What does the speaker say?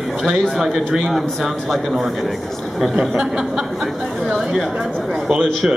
Plays like a dream and sounds like an organ. Really? Yeah. That's great. Well, it should.